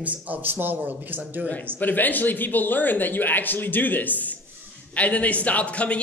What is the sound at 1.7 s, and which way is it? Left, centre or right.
A man's voice, left.